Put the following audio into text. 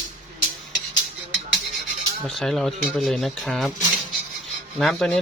ตะไคร้เราทิ้งไปเลยนะครับ น้ำตัวนี้